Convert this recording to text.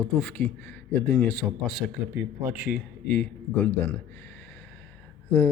Złotówki, jedynie co pasek lepiej płaci i goldeny.